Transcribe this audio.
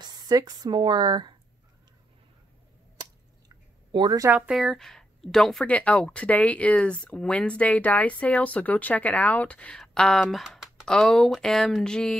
6 more orders out there. Don't forget, oh, today is Wednesday die sale, so go check it out. OMG.